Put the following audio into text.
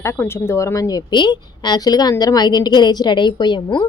కొంచెం దూరం అని చెప్పి. యాక్చువల్గా అందరం 5ంటికే లేచి రెడీ అయిపోయాము.